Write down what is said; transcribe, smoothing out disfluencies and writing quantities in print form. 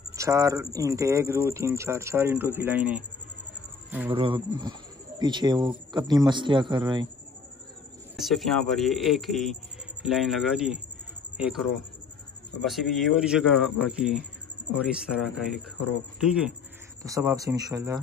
4 ईंटें, 1 2 3 4, 4 ईंटों की लाइन है और पीछे वो अपनी मस्तियाँ कर रहे हैं। सिर्फ यहाँ पर ये एक ही लाइन लगा दी, एक रो, तो बस ये वाली जगह बाकी और इस तरह का एक रो, ठीक है। तो सब आपसे इंशाल्लाह।